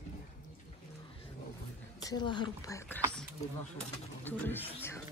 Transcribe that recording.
Ціла група якраз туристів.